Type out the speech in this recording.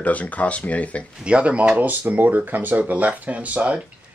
It doesn't cost me anything. The other models, the motor comes out the left-hand side.